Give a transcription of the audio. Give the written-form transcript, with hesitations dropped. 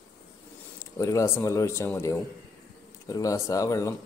ഒരു ഗ്ലാസ് വെള്ളം ഒഴിച്ചാൽ മതിയാവും. ഒരു ഗ്ലാസ് ആ വെള്ളം.